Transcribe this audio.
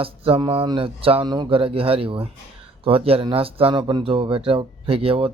નાસ્તામાં ને ચાનું ગરાગી સારી હોય. તો અત્યારે નાસ્તાનો પણ જો ભાઈ ટ્રાફિક એવો.